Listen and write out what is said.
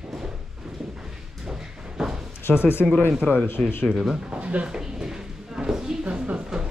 Și asta e singura intrare și ieșire, da? Da. Sta.